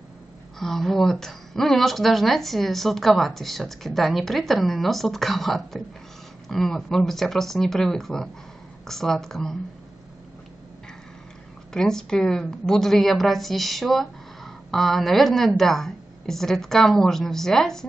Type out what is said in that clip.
Вот. Ну, немножко даже, знаете, сладковатый все-таки. Да, не приторный, но сладковатый. Вот. Может быть, я просто не привыкла к сладкому. В принципе, буду ли я брать еще? Наверное, да. Изредка можно взять.